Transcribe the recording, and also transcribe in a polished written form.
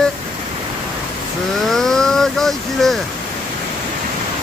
すごい綺麗。